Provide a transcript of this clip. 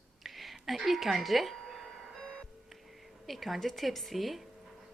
İlk önce tepsiyi